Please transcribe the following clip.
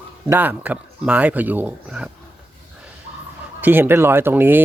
ด้ามครับไม้พยุงนะครับ ที่เห็นเป็นรอยตรงนี้